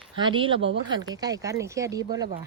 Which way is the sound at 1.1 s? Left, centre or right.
Centre.